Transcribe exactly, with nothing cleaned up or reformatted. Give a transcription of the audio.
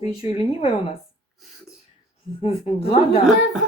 Ты еще и ленивая у нас? Влада.